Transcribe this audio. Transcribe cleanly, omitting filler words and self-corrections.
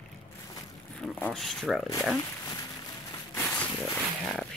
From Australia. Let's see what we have.